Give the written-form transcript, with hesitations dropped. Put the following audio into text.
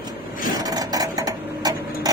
(no speech)